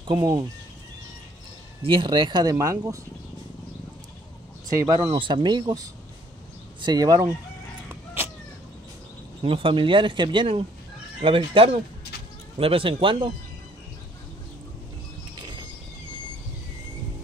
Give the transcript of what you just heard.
Como 10 rejas de mangos. Se llevaron los amigos, se llevaron los familiares que vienen a visitarnos de vez en cuando.